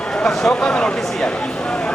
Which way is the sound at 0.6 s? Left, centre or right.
Centre.